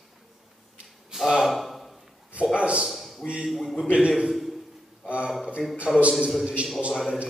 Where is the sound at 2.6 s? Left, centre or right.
Right.